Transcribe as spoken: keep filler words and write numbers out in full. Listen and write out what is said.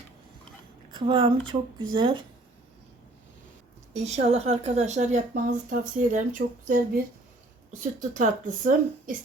Kıvamı çok güzel. İnşallah arkadaşlar yapmanızı tavsiye ederim. Çok güzel bir sütlü tatlısı.